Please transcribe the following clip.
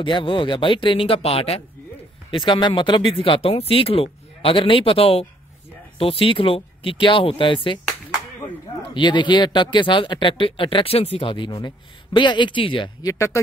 गया वो हो गया भाई, ट्रेनिंग का पार्ट है। इसका मैं मतलब भी सिखाता हूँ, सीख लो, अगर नहीं पता हो तो सीख लो कि क्या होता है इससे। ये देखिए टक के साथ अट्रैक्शन सिखा दी इन्होंने। भैया एक चीज है, ये टक का।